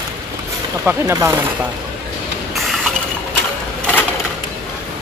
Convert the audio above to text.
Mapakinabangan pa.